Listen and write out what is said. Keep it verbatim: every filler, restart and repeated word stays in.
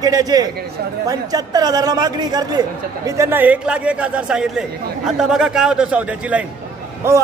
खेड्याचे पंच्याहत्तर हजारला मागणी करली. मी त्यांना एक लाख एक हजार सांगितले. आता बघा काय होतं सौद्याची लाईन. भाऊ.